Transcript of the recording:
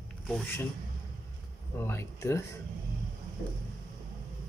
Portion like this.